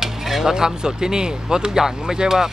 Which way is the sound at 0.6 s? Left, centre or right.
Right.